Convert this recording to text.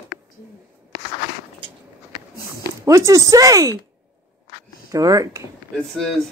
What's it say? Dork. It says,